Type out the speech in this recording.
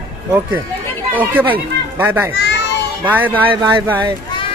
Okay okay भाई, bye bye bye bye bye bye.